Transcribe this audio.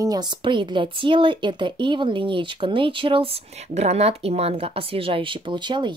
У меня спрей для тела, это Avon, линеечка Naturals, гранат и манго, освежающий. Получала